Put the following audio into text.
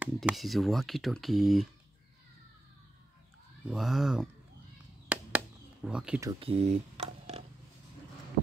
This is a walkie-talkie. Wow. Walkie-talkie.